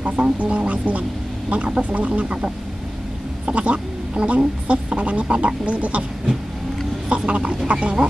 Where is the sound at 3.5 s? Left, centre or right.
Right.